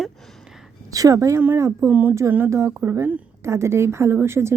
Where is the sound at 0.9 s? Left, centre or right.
Right.